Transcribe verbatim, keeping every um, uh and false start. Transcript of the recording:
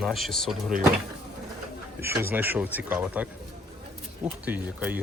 На шістсот гривень. Щось знайшов цікаве, так? Ух ти, яка.